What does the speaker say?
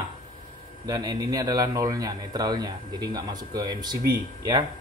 Dan N ini adalah nolnya, netralnya. Jadi nggak masuk ke MCB ya.